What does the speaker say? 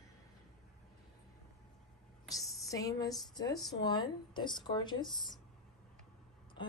Same as this one, this gorgeous.